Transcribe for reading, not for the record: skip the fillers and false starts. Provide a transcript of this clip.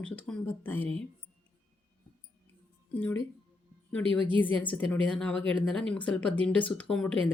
ಸುತ್ಕೊಂಡು ಬರ್ತಾಯಿರಿ. ನೋಡಿ ನೋಡಿ, ಇವಾಗ ಈಸಿ ಅನಿಸುತ್ತೆ ನೋಡಿ. ನಾನು ಆವಾಗ ಹೇಳಿದ್ನಲ್ಲ ನಿಮ್ಗೆ, ಸ್ವಲ್ಪ ದಿಂಡು ಸುತ್ಕೊಂಬಿಟ್ರಿ ಅಂದರೆ.